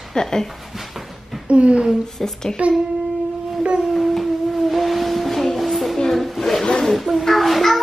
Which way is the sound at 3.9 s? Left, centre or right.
Centre.